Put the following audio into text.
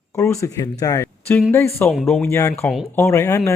ก็รู้สึกเห็นใจ จึงได้ส่งดวงวิญญาณของโอไรอันนั้น